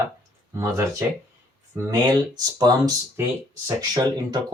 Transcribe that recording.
मदरचे. Mail sperms ते sexual.